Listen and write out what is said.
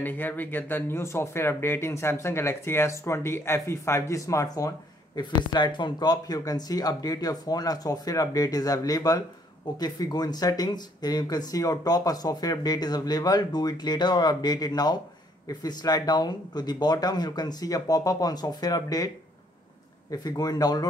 And here we get the new software update in Samsung Galaxy S20 FE 5G smartphone. If we slide from top, here you can see update your phone, a software update is available. Okay, if we go in settings, here you can see on top a software update is available, do it later or update it now. If we slide down to the bottom, you can see a pop-up on software update. If we go in download